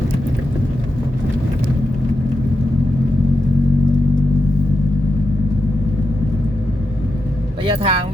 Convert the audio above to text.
ระยะทาง